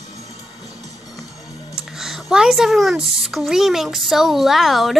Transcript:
Why is everyone screaming so loud?